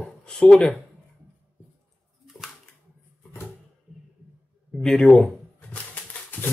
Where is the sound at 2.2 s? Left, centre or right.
Centre.